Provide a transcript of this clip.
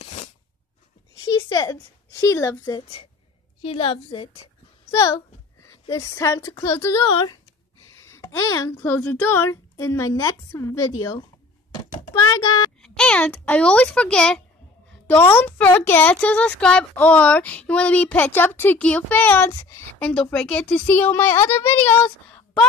She says she loves it. She loves it. So, it's time to close the door. And close your door in my next video. Bye, guys. And I always forget, don't forget to subscribe or you want to be patched up to Geo fans. And don't forget to see all my other videos. Bye.